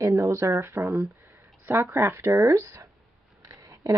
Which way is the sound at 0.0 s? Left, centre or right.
Right.